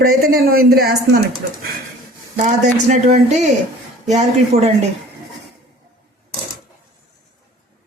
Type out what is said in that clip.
ఇప్పుడైతే నేను ఇందులో వేస్తున్నాను. ఇప్పుడు బాగా దంచినటువంటి యాలకుల పొడి అండి.